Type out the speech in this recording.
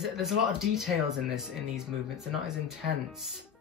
There's a lot of details in these movements. They're not as intense.